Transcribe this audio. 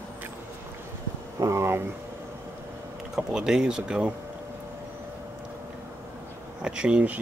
A couple of days ago, I changed